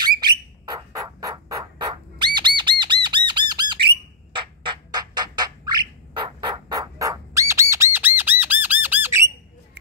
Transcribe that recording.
(no speech)